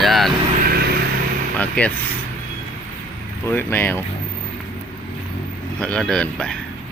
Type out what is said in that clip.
ย่าน มาร์เก็ต อุ้ยแมว แล้วก็เดินไป